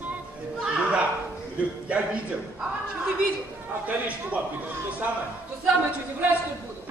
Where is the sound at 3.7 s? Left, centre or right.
Right.